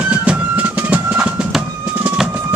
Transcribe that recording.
(no speech)